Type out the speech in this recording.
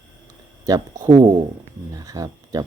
จับคู่นะครับจับ